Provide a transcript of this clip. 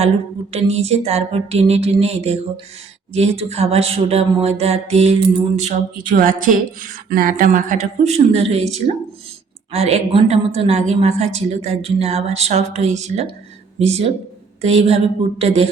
আলুর পুরটা নিয়েছে, তারপর টেনে টেনে এই দেখো, যেহেতু খাবার সোডা, ময়দা, তেল, নুন সব কিছু আছে, মানে আটা মাখাটা খুব সুন্দর হয়েছিল। আর 1 ঘন্টা মতন আগে মাখা ছিল, তার জন্য আবার সফট হয়েছিল ভীষণ। তো এইভাবে পুরটা।